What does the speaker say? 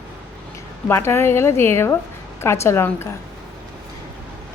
বাটা হয়ে গেলে দিয়ে দেবো কাঁচা লঙ্কা।